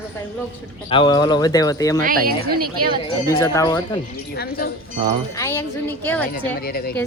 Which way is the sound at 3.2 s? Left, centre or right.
Centre.